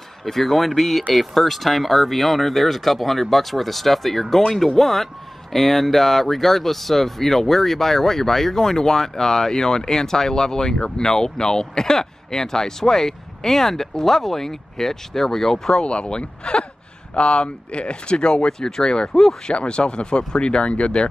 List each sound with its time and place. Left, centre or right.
0.2 s speech: centre
15.8 s speech: left
18.1 s speech: left
19.4 s speech: left